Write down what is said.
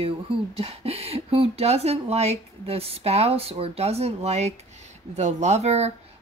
Who doesn't like the spouse or doesn't like the lover?